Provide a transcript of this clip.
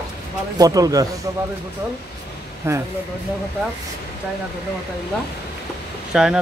পটল গাছ। হ্যাঁ, ধনিয়া পাতা, চায়না ধনিয়া পাতা এগুলা। চায়না।